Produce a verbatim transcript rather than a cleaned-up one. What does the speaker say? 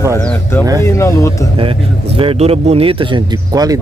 É, tamo né? Aí na luta. É, as verduras bonitas, gente, de qualidade.